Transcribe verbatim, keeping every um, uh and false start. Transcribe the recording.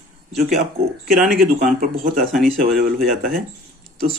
जो कि आपको किराने की दुकान पर बहुत आसानी से अवेलेबल हो जाता है। तो।